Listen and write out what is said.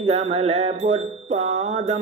கமல பொற்பாதம்.